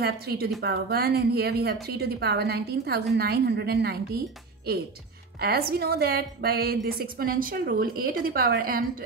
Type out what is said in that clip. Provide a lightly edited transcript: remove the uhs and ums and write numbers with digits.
Have 3 to the power 1, and here we have 3 to the power 19,998. As we know that by this exponential rule, a to the power m